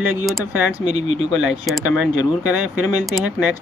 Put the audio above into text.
लगी हो तो फ्रेंड्स मेरी वीडियो को like share comment जरूर करें। फिर मिलते हैं नेक्स्ट।